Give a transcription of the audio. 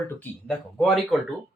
Two কি? দেখো, গড় ইকুয়াল টু।